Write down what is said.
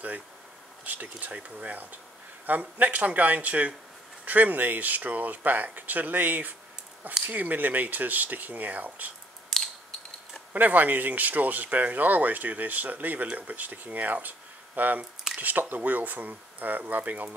The sticky tape around. Next I'm going to trim these straws back to leave a few millimeters sticking out. Whenever I'm using straws as bearings, I always do this, leave a little bit sticking out to stop the wheel from rubbing on.